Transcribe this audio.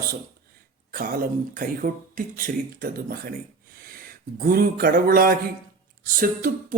காலம் கைகொட்டிச் சிரித்தது மகனே. குரு கடவுளாகி செத்துப்.